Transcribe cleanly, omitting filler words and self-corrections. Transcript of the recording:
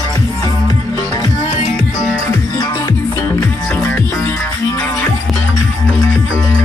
Please just stop. You're not dirty dancing, Patrick Swayze. You're not hot, hot, hot.